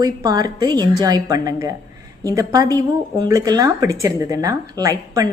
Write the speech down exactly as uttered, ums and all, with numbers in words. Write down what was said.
போய் பார்த்து என்ஜாய் பண்ணுங்க. இந்த பதிவு உங்களுக்கெல்லாம் பிடிச்சிருந்ததுன்னா லைக் பண்ண.